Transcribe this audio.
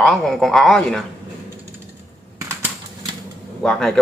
Con ó gì nè. Quạt này.